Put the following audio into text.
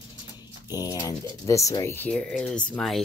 And this right here is my